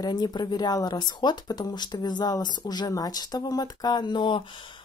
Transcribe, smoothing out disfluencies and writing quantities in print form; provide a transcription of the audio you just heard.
Не проверяла расход, потому что вязала с уже начатого мотка, но